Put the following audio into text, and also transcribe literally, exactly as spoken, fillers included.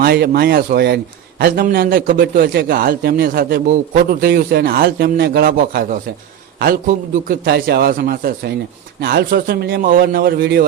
માયા સોયાની. હાલ તમને અંદર ખબર તો હશે કે હાલ તેમની સાથે બહુ ખોટું થયું છે અને હાલ તેમને ગળાપો ખાધો છે. હાલ ખૂબ દુઃખદ થાય છે આવા સમાચાર થઈને અને હાલ સોશિયલ મીડિયામાં અવારનવાર વિડીયો.